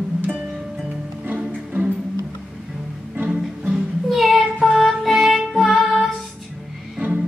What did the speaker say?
Niepodległość.